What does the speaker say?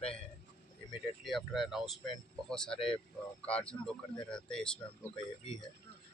रहे हैं। Immediately after announcement बहुत सारे कार्य हम लोग करते रहते हैं, इसमें हम लोग का ये भी है।